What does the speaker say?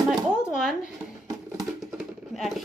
My old one can actually